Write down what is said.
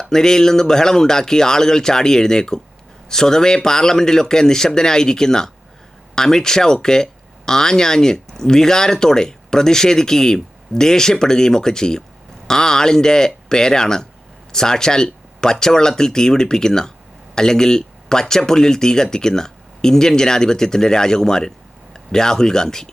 നിരയിൽ നിന്ന് ബഹളമുണ്ടാക്കി ആളുകൾ ചാടി എഴുന്നേക്കും. സ്വതവേ പാർലമെൻറ്റിലൊക്കെ നിശബ്ദനായിരിക്കുന്ന അമിത്ഷാ ഒക്കെ ആഞ്ഞാഞ്ഞ് വികാരത്തോടെ പ്രതിഷേധിക്കുകയും ദേഷ്യപ്പെടുകയും ഒക്കെ ചെയ്യും. ആ ആളിന്റെ പേരാണ് സാക്ഷാൽ പച്ചവെള്ളത്തിൽ തീ പിടിപ്പിക്കുന്ന അല്ലെങ്കിൽ പച്ചപ്പുല്ലിൽ തീ കത്തിക്കുന്ന ഇന്ത്യൻ ജനാധിപത്യത്തിന്റെ രാജകുമാരൻ രാഹുൽ ഗാന്ധി.